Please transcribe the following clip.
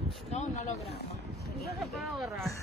No, un holograma. Eso se puede borrar.